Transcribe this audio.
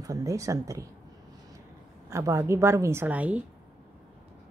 फंदे संतरी। अब आगी 12वीं सिलाई।